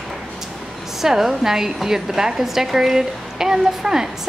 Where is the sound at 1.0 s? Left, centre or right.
Centre.